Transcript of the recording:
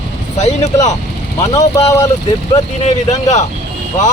సైనికుల మనోభావాలు దెబ్బతినే విధంగా.